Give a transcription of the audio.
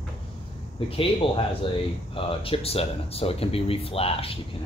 The cable has a chipset in it, so it can be reflashed. You can